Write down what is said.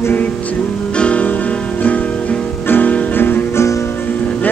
Need to know.